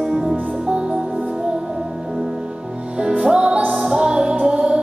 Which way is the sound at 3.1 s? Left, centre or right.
Centre.